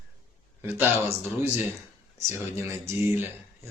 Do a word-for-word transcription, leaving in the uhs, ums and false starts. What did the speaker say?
Вітаю вас, друзі! Сьогодні неділя. Я